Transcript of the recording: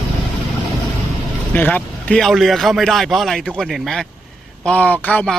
เนี่ยครับ ที่เอาเรือเข้าไม่ได้เพราะอะไรทุกคนเห็นไหม พอเข้ามา